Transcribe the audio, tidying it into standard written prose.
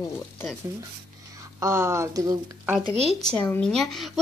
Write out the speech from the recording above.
Вот так. А третья у меня.